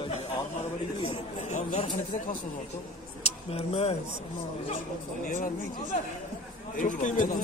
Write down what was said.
Abim arabayla gidiyor ya. Tamam ver Hanife'de kalsın o zaman top. Vermez ama. Niye vermiyor ki? Çok kıymetli.